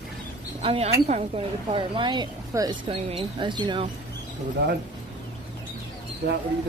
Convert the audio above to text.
I mean, I'm fine with going to the car. My foot is killing me, as you know. So we're done? Yeah, what do you